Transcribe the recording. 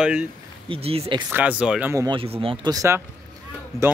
Ils disent Extrazol. Un moment, je vous montre ça.